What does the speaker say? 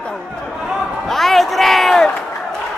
Vai, Gre!